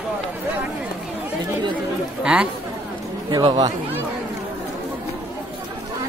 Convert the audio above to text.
ହେଁ? ଏ ବାବା।